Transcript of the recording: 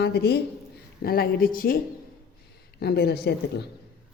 மாதிரி நல்லா இடித்து நம்ம இதில் சேர்த்துக்கலாம்.